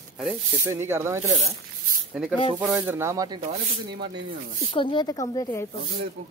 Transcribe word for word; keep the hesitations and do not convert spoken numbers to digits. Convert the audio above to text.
అరే చెప్పే నీకు అర్థమైతలేదా? నేను ఇక్కడ సూపర్వైజర్, నా మాట వింటావా లేకపోతే నీ మాట నేను వినాలా? కొంచెం అయితే కంప్లీట్గా అయిపోతుంది. అవసరం లేదు పో.